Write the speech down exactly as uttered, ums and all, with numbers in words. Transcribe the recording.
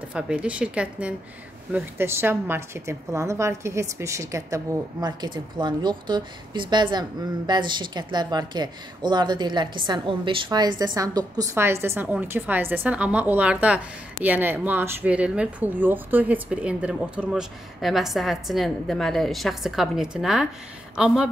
Faberlic şirkətinin möhtəşəm marketinq planı var ki, heç bir şirkətdə bu marketinq planı yoxdur. Biz bəzən bəzi şirkətlər var ki, onlarda deyirlər ki, sən on beş faizdəsən, doqquz faizdəsən, on iki faizdəsən, amma onlarda yəni maaş verilmir, pul yoxdur, heç bir endirim oturmur məsləhətçinin deməli şəxsi kabinetinə. Amma